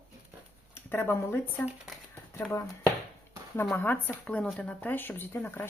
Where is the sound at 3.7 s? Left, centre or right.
Left.